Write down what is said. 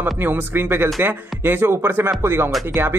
हम अपनी home screen पे चलते हैं, यहीं से ऊपर से मैं आपको दिखाऊंगा, ठीक है। यहाँ पे।